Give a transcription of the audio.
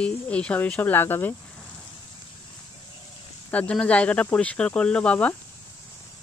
এইসব লাগাবে, তার জন্য জায়গাটা পরিষ্কার করলো বাবা।